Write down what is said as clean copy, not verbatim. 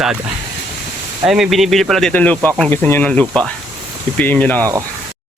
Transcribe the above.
Ay, may binibili pala dito ng lupa kung gusto niyo ng lupa. I-PM niyo lang ako.